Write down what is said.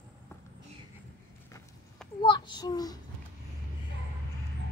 Watch me.